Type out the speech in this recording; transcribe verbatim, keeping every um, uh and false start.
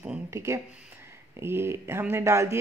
ठीक है। ये हमने डाल दिया।